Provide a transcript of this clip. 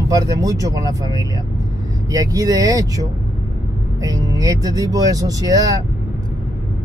Comparte mucho con la familia. Y aquí, de hecho, en este tipo de sociedad,